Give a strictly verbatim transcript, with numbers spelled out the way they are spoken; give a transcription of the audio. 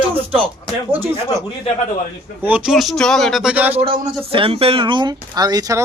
প্রচুর স্টক, প্রচুর স্টক। ঘুরিয়ে দেখাতে পারেন। প্রচুর স্টক। এটা তো just godown আছে, প্রচুর। স্যাম্পল রুম, আর এছাড়াও।